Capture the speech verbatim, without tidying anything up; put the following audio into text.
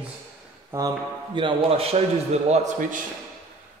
Um, you know, what I showed you is the light switch.